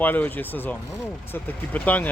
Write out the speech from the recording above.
Опалюючий сезон. Ну, це такі питання.